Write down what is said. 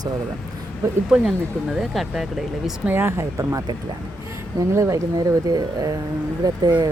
സ്വാഗതം. അപ്പോൾ ഇപ്പോൾ ഞാൻ നിൽക്കുന്നത് കാട്ടാക്കടയിലെ വിസ്മയ ഹൈപ്പർ മാർക്കറ്റിലാണ്. ഞങ്ങൾ വൈകുന്നേരം ഒരു ഇവിടുത്തെ